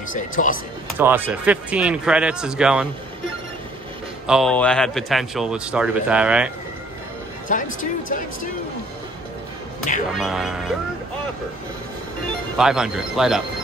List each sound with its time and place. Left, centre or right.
0.1 s speech: left
0.9 s speech: centre
4.3 s speech: centre
7.5 s speech: left
10.1 s speech: centre
12.5 s speech: centre